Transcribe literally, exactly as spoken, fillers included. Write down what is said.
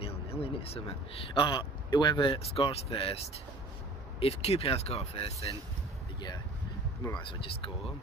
Nil nil in it something. Oh, whoever scores first. If Q P R score first, then yeah, we might as well just go home.